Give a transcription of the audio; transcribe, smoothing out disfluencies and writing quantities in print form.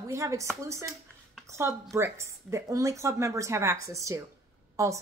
We have exclusive club bricks that only club members have access to. Also.